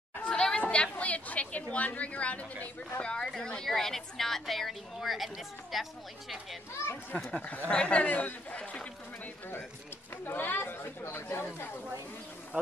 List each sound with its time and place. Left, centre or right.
0.2 s chatter: centre
0.6 s a sound: left
3.3 s a woman's voice: centre
7.4 s a man's voice: left
10.2 s speech: left